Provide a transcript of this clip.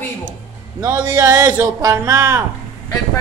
Vivo. No diga eso, Palmao. El